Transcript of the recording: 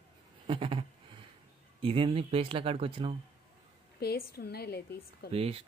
ఇదేంది పేస్ట్ల కాడికి వచ్చినావు? పేస్ట్ ఉన్నాయిలే, తీసుకో. పేస్ట్.